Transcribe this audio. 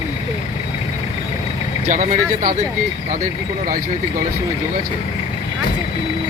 যারা মেরেছে তাদের কি কোনো রাজনৈতিক দলের সঙ্গে যোগ আছে? আছে, তৃণমূল।